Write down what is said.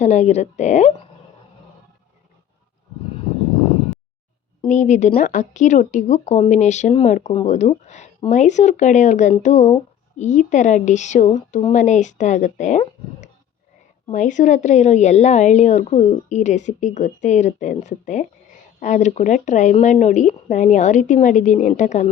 ಚೆನ್ನಾಗಿರುತ್ತೆ. ನೀವು ಇದನ್ನು ಅಕ್ಕಿ ರೊಟ್ಟಿಗೂ ಕಾಂಬಿನೇಷನ್ ಮಾಡ್ಕೊಬೋದು. ಮೈಸೂರು ಕಡೆಯವ್ರಿಗಂತೂ ಈ ಥರ ಡಿಶ್ಶು ತುಂಬಾ ಇಷ್ಟ ಆಗುತ್ತೆ. ಮೈಸೂರು ಹತ್ರ ಇರೋ ಎಲ್ಲ ಹಳ್ಳಿಯವ್ರಿಗೂ ಈ ರೆಸಿಪಿ ಗೊತ್ತೇ ಇರುತ್ತೆ ಅನಿಸುತ್ತೆ. ಆದರೂ ಕೂಡ ಟ್ರೈ ಮಾಡಿ ನೋಡಿ, ನಾನು ಯಾವ ರೀತಿ ಮಾಡಿದ್ದೀನಿ ಅಂತ.